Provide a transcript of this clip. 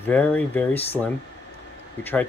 Very, very slim. We tried